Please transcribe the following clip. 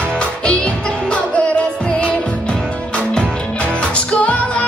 И так много разных. Школа.